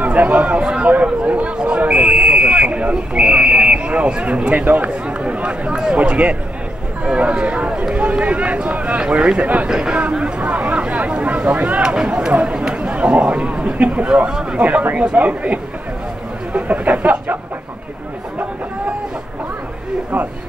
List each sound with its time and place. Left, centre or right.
0.0 s a sound: right
1.0 s speech: right
9.7 s speech: centre; by 11.8 s right
11.8 s speech: centre